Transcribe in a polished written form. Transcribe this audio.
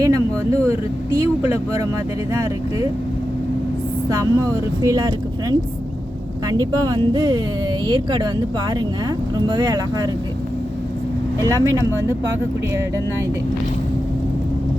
நம்ம வந்து ஒரு தீவுக்குள்ளே போகிற மாதிரி தான் இருக்குது. செம்ம ஒரு ஃபீலாக இருக்குது ஃப்ரெண்ட்ஸ். கண்டிப்பாக வந்து ஏற்காடு வந்து பாருங்கள், ரொம்பவே அழகாக இருக்குது. எல்லாமே நம்ம வந்து பார்க்கக்கூடிய இடம் தான் இது.